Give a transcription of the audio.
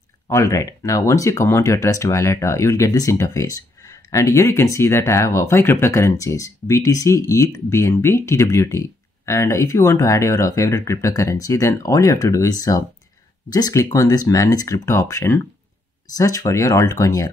Alright, now once you come onto your Trust Wallet, you will get this interface. And here you can see that I have 5 cryptocurrencies: BTC, ETH, BNB, TWT. And if you want to add your favorite cryptocurrency, then all you have to do is just click on this manage crypto option, search for your altcoin here.